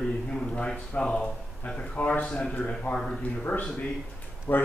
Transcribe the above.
And Human Rights Fellow at the Carr Center at Harvard University, where